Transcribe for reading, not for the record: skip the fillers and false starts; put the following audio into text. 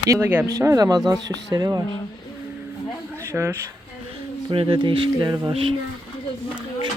Da gelmiş ama Ramazan süsleri var. Şöyle. Burada değişikler var.